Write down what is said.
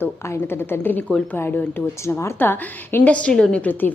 ఆయన తన తండ్రిని కోల్పోయాడు అంటూ వచ్చిన వార్త ఇండస్ట్రీలోని ప్రతి